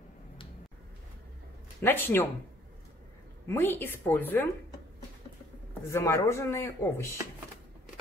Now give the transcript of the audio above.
Начнем. Мы используем замороженные овощи.